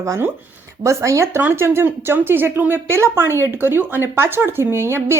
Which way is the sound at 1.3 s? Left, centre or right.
Right.